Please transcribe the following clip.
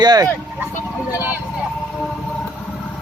Sige.